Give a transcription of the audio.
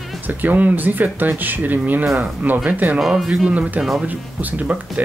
Isso aqui é um desinfetante, elimina 99,99% de bactérias.